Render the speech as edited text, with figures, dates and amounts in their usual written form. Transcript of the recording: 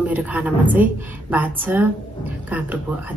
मेरो खानामा चाहिँ भात छ, काँक्रोको।